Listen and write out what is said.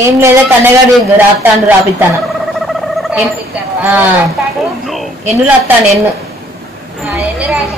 ఏం లేదా కన్నగాడి రాస్తాండు రాపిస్తాను. ఎన్ను రాస్తాను ఎన్ను.